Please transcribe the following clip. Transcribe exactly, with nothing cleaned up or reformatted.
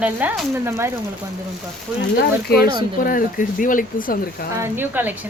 உங்க இந்த மாதிரி உங்களுக்கு வந்துரும்க்கா. ஃபுல் நல்லா இருக்கு, சூப்பரா இருக்கு. தீபாவளிக்கு புதுசா வந்திருக்கா? New collection.